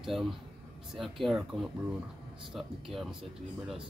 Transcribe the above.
Time, see a car come up the road, stop the car, I said to the brothers.